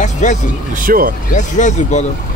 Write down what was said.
That's resin. You sure? That's resin, brother.